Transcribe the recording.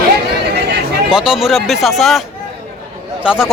কত মুরব্বী চাচা? চাচা।